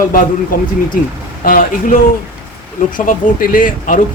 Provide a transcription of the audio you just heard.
বা ধরুন committee meeting, এগুলো লোকসভা ভোট এলে আরও।